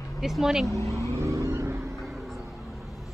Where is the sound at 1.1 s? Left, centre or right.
Right.